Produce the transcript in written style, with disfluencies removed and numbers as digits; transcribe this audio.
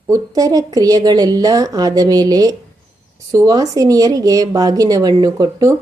ಉತ್ತರ ಕ್ರಿಯೆಗಳೆಲ್ಲ ಆದ ಮೇಲೆ ಸುವಾಸಿನಿಯರಿಗೆ ಬಾಗಿನವನ್ನು ಕೊಟ್ಟು.